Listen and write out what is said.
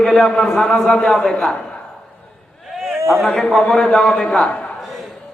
গেলে আপনার জানাজা দেওয়া বেকার, আপনাকে কবরে দেওয়া বেকার।